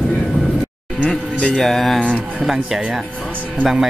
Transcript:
Ừ, bây giờ nó đang chạy, nó đang bay.